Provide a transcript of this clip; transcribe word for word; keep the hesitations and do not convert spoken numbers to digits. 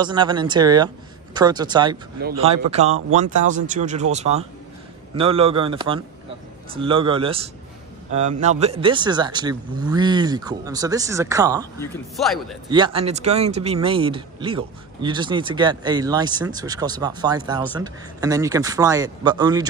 Doesn't have an interior, prototype, No logo. Hypercar, one thousand two hundred horsepower, no logo in the front. Nothing. It's logoless. Um, now th this is actually really cool. Um, so this is a car. You can fly with it. Yeah, and it's going to be made legal. You just need to get a license, which costs about five thousand, and then you can fly it, but only